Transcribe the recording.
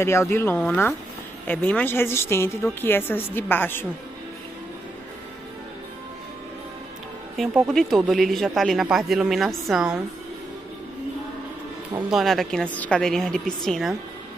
Material de lona é bem mais resistente do que essas de baixo. Tem um pouco de tudo. O Lili já tá ali na parte de iluminação. Vamos dar uma olhada aqui nessas cadeirinhas de piscina.